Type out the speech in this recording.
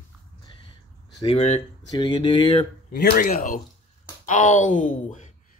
See what you can do here? And here we go. Oh!